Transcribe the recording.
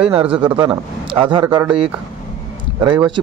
अर्ज करताना आधार कार्ड एक, रहिवासी.